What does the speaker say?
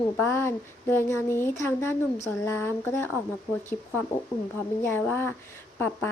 มู่บ้าน โดยงานนี้ทางด้านหนุ่มศรรามก็ได้ออกมาโพสต์คลิปความอบอุ่นพร้อมบรรยายว่าป๊าป๊า